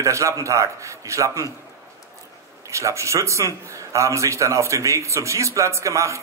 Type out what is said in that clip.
Der Schlappentag. Die Schlappschen Schützen haben sich dann auf den Weg zum Schießplatz gemacht.